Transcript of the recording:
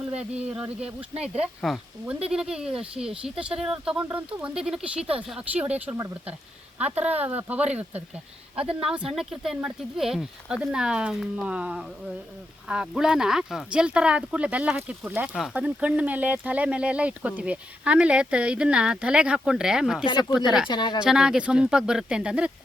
ಮೂಲವ್ಯಾಧಿ ಇರೋರಿಗೆ ಉಷ್ಣ ಇದ್ರೆ ಒಂದೇ ದಿನಕ್ಕೆ ಶೀತ ಶರೀರ ತಗೊಂಡ್ರಂತೂ ಒಂದೇ ದಿನಕ್ಕೆ ಶೀತ ಅಕ್ಷಿ ಹೊಡೆಯಕ್ಕೆ ಶುರು ಮಾಡ್ಬಿಡ್ತಾರೆ. ಆ ಥರ ಪವರ್ ಇರುತ್ತೆ ಅದಕ್ಕೆ. ಅದನ್ನ ನಾವು ಸಣ್ಣಕ್ಕಿರ್ತಾ ಏನು ಮಾಡ್ತಿದ್ವಿ, ಅದನ್ನ ಆ ಗುಳನ ಜೆಲ್ ಥರ ಆದ ಕೂಡಲೇ, ಬೆಲ್ಲ ಹಾಕಿದ ಕೂಡಲೇ ಅದನ್ನ ಕಣ್ಣು ಮೇಲೆ, ತಲೆ ಮೇಲೆ ಎಲ್ಲ ಇಟ್ಕೋತೀವಿ. ಆಮೇಲೆ ಇದನ್ನ ತಲೆಗೆ ಹಾಕೊಂಡ್ರೆ ಮತ್ತೆ ಸೊಪ್ಪು ಥರ ಚೆನ್ನಾಗಿ ಸೊಂಪಾಗಿ ಬರುತ್ತೆ ಅಂತಂದ್ರೆ.